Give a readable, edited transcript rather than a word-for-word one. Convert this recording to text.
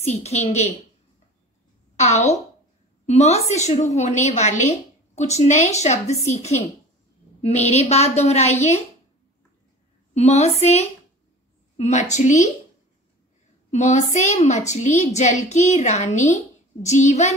सीखेंगे। आओ म से शुरू होने वाले कुछ नए शब्द सीखें। मेरे बाद दोहराइए। म से मछली, म से मछली जल की रानी, जीवन।